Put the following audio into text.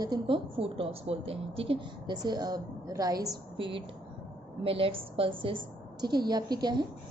जाती है उनको फूड क्रॉप्स बोलते हैं, ठीक है। जैसे rice, wheat, millets, pulses, ठीक है, ये आपके क्या है?